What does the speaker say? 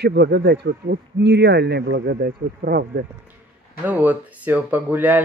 Вообще благодать, вот нереальная благодать, вот правда. Ну вот, все, погуляли.